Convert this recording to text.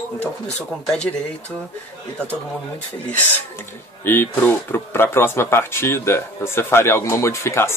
Então começou com o pé direito e está todo mundo muito feliz. E para a próxima partida, você faria alguma modificação?